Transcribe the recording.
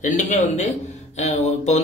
ரெண்டுமே வந்து இப்போ வந்து.